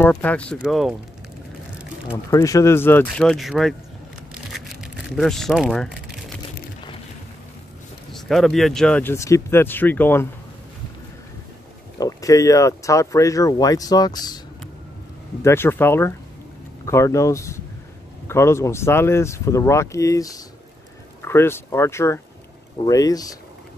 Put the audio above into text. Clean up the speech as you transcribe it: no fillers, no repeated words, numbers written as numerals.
More packs to go. I'm pretty sure there's a judge right there somewhere. There's gotta be a judge. Let's keep that streak going. Okay, Todd Frazier, White Sox. Dexter Fowler, Cardinals. Carlos Gonzalez for the Rockies. Chris Archer, Rays.